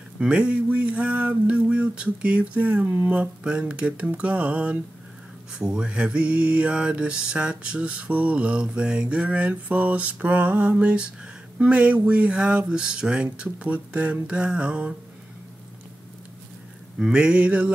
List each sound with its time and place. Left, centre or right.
0.2 s mantra: centre
17.0 s mantra: centre